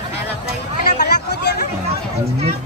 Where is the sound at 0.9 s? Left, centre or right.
Left.